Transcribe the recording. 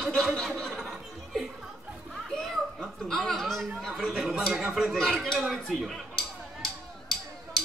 Acá enfrente, compadre, acá enfrente. Márquele, Davidcillo.